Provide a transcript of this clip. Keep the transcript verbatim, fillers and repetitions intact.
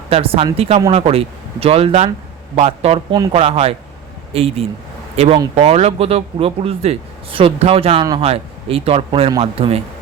তার শান্তি কামনা করে জলদান বা তর্পণ করা হয় এই দিন এবং পরলোকগত পূর্বপুরুষদের শ্রদ্ধাও জানানো হয় এই তর্পণের মাধ্যমে।